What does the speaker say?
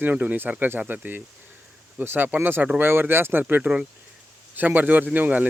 नेऊन ठेवणे सरकारच्या हातात आहे. 50-60 रुपयावरती असणार पेट्रोल, 100च्या वरती नेऊन घालणे.